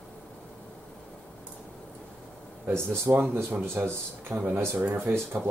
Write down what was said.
as this one. This one just has kind of a nicer interface, a couple